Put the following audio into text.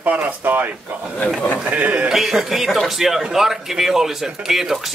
Parasta aikaa. Kiitoksia arkkiviholliset, kiitoksia.